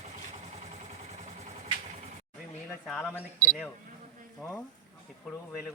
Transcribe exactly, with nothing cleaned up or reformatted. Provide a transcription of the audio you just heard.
అవి మీలో చాలా మందికి తెలియవు. ఇప్పుడు వెలుగు.